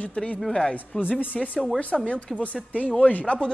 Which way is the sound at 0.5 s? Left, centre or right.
Centre.